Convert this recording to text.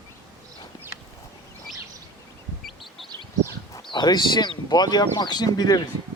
Arı için, bal yapmak için birebir.